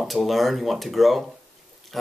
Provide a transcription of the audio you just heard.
To learn, you want to grow.